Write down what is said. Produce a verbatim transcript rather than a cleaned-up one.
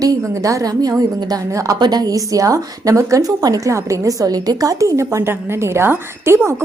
இவங்க தான், ரம்யாவும் இவங்க தான், அப்பதான் ஈஸியா நம்ம கன்ஃபார்ம் பண்ணிக்கலாம் அப்படின்னு சொல்லிட்டு கார்த்தி என்ன பண்றாங்கன்னா நேரா தீபாவுக்கு.